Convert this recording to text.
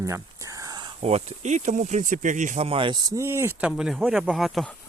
От. І тому, в принципі, як їх ламає сніг, там вони горя багато.